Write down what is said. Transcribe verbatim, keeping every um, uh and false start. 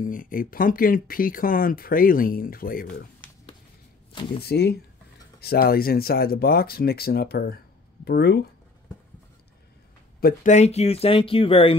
A pumpkin pecan praline flavor. You can see Sally's inside the box mixing up her brew. But thank you, thank you very